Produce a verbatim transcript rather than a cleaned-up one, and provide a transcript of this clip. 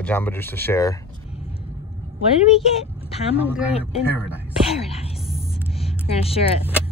Jamba Juice to share. What did we get? Pomegranate, Pomegranate Paradise. Paradise. We're gonna share it.